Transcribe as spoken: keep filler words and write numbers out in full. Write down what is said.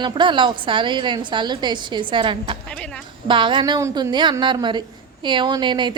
వెళ్ళినప్పుడు అలా ఒకసారి రెండుసార్లు టేస్ట్ చేశారంట, బాగానే ఉంటుంది అన్నారు. మరి ఏమో నేనైతే.